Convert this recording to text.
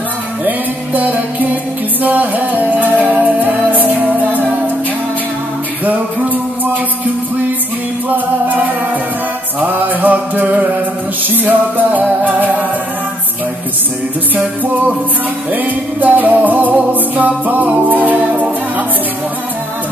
Ain't that a kick in the head? The room was completely black. I hugged her and she hugged back. Like a sailor said, quote, ain't that a hole in the boat? Not this one.